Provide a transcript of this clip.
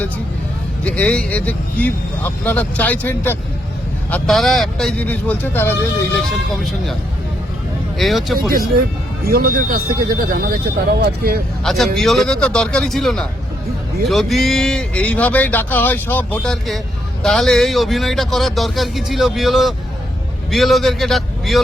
বলেছি যে এই যে কি আপনারা চাইছেনটা কি? আর তারা একটাই জিনিস বলছে, তারা যে ইলেকশন কমিশন জানে। এই হচ্ছে পরিস্থিতি। বিএলওদের কাছ থেকে যেটা জানা যাচ্ছে, তারাও আজকে আচ্ছা, বিএলওদের তো দরকারই ছিল না। যদি এইভাবেই ডাকা হয় সব ভোটারকে, তাহলে এই অভিনয়টা করার দরকার কি ছিল? বিএলওদেরকে ডাক, বিএলও।